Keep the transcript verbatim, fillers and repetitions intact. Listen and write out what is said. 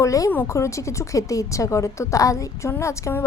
হলেই মুখরুচি কিছু খেতে ইচ্ছা করে, তো তার জন্য আজকে আমি।